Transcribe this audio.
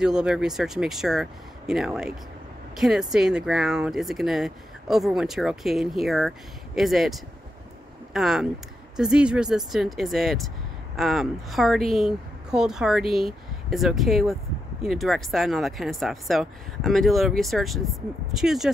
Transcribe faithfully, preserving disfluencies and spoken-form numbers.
Do a little bit of research and make sure, you know, like, can it stay in the ground? Is it gonna overwinter okay in here? Is it um, disease resistant? Is it um, hardy, cold hardy? Is it okay with, you know, direct sun, all that kind of stuff? So I'm gonna do a little research and choose just